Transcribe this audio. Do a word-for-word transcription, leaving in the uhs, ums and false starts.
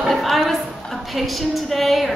If I was a patient today or